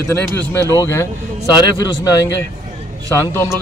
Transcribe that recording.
जितने भी उसमें लोग हैं सारे फिर उसमें आएंगे। शांत तो हम लोग।